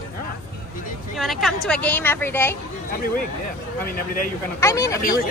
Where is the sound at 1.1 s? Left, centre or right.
Centre.